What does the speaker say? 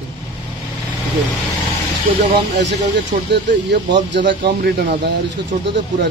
इसको जब हम ऐसे करके छोड़ते थे ये बहुत ज़्यादा कम रिटर्न आता है और इसको छोड़ते थे पूरा।